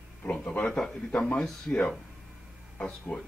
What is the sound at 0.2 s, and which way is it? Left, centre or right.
Speech, left.